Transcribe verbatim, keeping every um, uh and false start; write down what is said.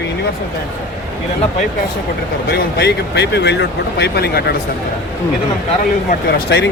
Universal tank ಇಲ್ಲೆಲ್ಲ pipe connection ಕೊಟ್ಟಿರ್ತಾರೆ. ಬರೀ ಒಂದು ಪೈಪ್ ಪೈಪಿಗೆ ವೆಲ್ಡ್ ಹೊಟ್ಬಿಟ್ಟು ಪೈಪಲ್ಲಿ ಹಿಂಗೆ ಆಟ ಆಡಿಸ್ತಾ ಇರ್ತಾರೆ. ಇದು ನಮ್ಮ ಕಾರಲ್ಲಿ ಯೂಸ್ ಮಾಡ್ತೀವಲ್ಲ ಸ್ಟೈರಿಂಗ್.